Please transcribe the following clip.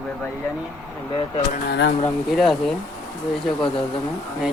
ભાઈ બે ત્રણ રામ રામ કર્યા છે, જોઈ શકો છો તમે.